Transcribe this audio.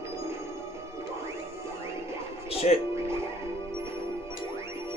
Shit.